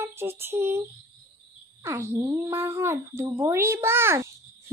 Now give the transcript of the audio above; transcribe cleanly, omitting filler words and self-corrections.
তিথি। আহিন মাহত দুবৰি বন।